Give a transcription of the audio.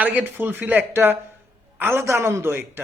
Target fulfil একটা আলাদা আনন্দ একটা।